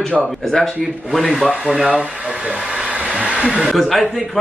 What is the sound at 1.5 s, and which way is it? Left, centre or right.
Speech, right.